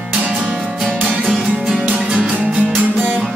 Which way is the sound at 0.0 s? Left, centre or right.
Centre.